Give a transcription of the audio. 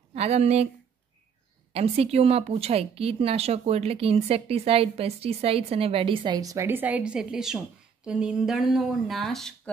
આ તમને એમસીક્યુમાં પૂછાય, કીટનાશકો એટલે કે ઇન્સેક્ટિસાઇડ, પેસ્ટિસાઇડ્સ અને વેડિસાઇડ્સ. વેડિસાઇડ્સ એટલે શું? તો નીંદણનો નાશ.